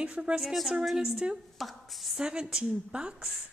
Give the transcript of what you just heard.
For breast cancer awareness too? Bucks. 17 bucks?